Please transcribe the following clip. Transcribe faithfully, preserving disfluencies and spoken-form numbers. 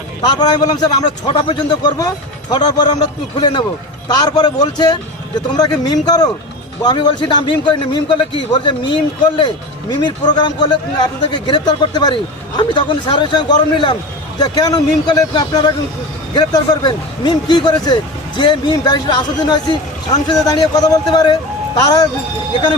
তারপর আমি বললাম, স্যার, আমরা ছটা পর্যন্ত করব, ছটার পরে আমরা খুলে নেব। তারপরে বলছে যে তোমরা কি মিম করো? আমি বলছি, না, মিম করি না। মিম করলে কি? বলছে, মিম করলে, মিমির প্রোগ্রাম করলে আপনাদেরকে গ্রেপ্তার করতে পারি। আমি তখন স্যারের সঙ্গে গরম নিলাম যে কেন মিম করলে আপনারা গ্রেপ্তার করবেন? মিম কি করেছে? যে মিম ব্যারিস্টার আসাদুদ্দিন ওয়াইসি সংসদে দাঁড়িয়ে কথা বলতে পারে, তারা এখানে।